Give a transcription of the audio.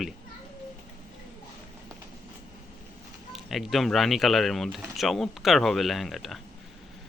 একদম রানি কালারের মধ্যে চমৎকার হবে লেহেঙ্গাটা।